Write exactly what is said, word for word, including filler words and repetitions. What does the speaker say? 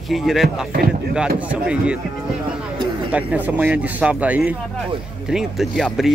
Aqui direto da Feira do Gado de São Benedito. Tá aqui nessa manhã de sábado aí, trinta de abril.